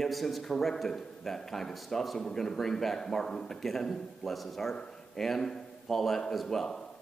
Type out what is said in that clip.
Have since corrected that kind of stuff, so we're going to bring back Martin again, bless his heart, and Paulette as well.